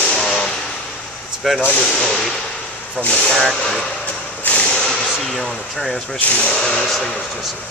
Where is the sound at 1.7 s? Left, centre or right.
Centre.